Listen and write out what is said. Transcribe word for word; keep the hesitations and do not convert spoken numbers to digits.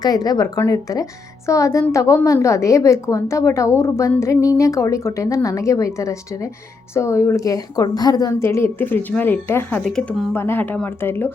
ಇದ್ದರೆ ಬರ್ಕೊಂಡಿರ್ತಾರೆ. ಸೊ ಅದನ್ನು ತೊಗೊಂಬಂದ್ಲು ಅದೇ ಬೇಕು ಅಂತ. ಬಟ್ ಅವರು ಬಂದರೆ ನೀನು ಯಾಕೆ ಅವಳಿಗೆ ಕೊಟ್ಟೆ ಅಂತ ನನಗೆ ಬೈತಾರೆ ಅಷ್ಟೇ. ಸೊ ಇವಳಿಗೆ ಕೊಡಬಾರ್ದು ಅಂತೇಳಿ ಎತ್ತಿ ಫ್ರಿಜ್ ಮೇಲೆ ಇಟ್ಟೆ. ಅದಕ್ಕೆ ತುಂಬಾ ಹಠ ಮಾಡ್ತಾಯಿದ್ಲು.